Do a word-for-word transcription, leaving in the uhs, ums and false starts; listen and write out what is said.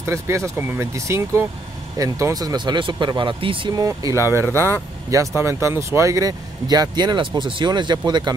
Tres piezas como en veinticinco. Entonces me salió súper baratísimo y la verdad ya está aventando su aire, ya tiene las posesiones, ya puede cambiar.